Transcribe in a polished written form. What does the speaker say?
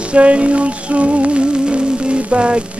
Say you'll soon be back.